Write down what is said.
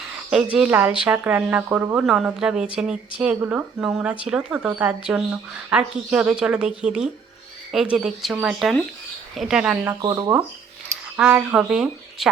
এই যে লাল শাক রান্না করব, ননদরা বেছে নিচ্ছে, এগুলো নোংরা ছিল তো তার জন্য। আর কি কী হবে চলো দেখিয়ে দিই। এই যে দেখছো মাটন, এটা রান্না করব। আর হবে।